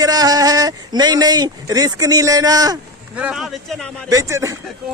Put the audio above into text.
रहा है। नहीं नहीं, रिस्क नहीं लेना।